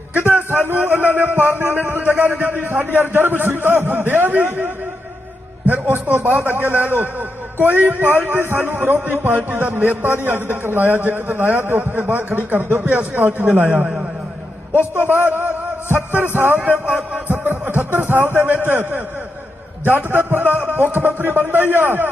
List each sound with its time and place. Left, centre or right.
0.3 s a man's voice: right
4.4 s a man's voice: right
5.6 s a man's voice: right
12.8 s a man's voice: right
13.5 s a man's voice: right
15.1 s a sound: right
16.1 s speech: right
17.2 s a sound: right
18.6 s a man's voice: right